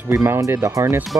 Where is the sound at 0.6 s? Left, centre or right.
Right.